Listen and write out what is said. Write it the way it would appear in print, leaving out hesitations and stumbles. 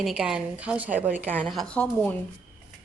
ในการเข้าใช้บริการนะคะ ข้อมูล